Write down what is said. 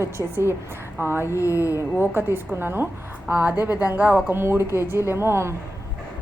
వచ్చేసి ఈ ఊక తీసుకున్నాను. అదేవిధంగా ఒక 3 కేజీలేమో.